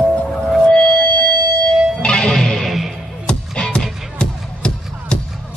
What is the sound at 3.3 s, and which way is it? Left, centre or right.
Music, left.